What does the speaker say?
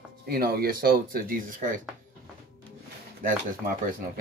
You know, your soul to Jesus Christ. That's just my personal opinion.